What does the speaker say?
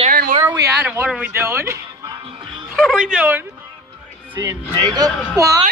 Aaron, where are we at and what are we doing? What are we doing? Seeing Jacob? Why?